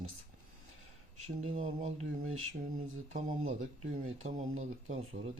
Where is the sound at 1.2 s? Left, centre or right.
Right.